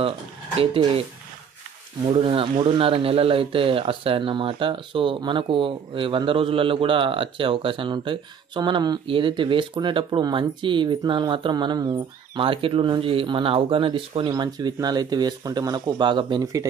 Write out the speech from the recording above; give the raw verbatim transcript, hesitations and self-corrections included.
అయితే మూడు మూడున్నర నెలలు అయితే వస్తాయన్నమాట. సో మనకు వంద రోజులలో కూడా వచ్చే అవకాశాలు ఉంటాయి. సో మనం ఏదైతే వేసుకునేటప్పుడు మంచి విత్తనాలు మాత్రం మనము మార్కెట్లో నుంచి మన అవగాహన తీసుకొని మంచి విత్తనాలు అయితే వేసుకుంటే మనకు బాగా బెనిఫిట్.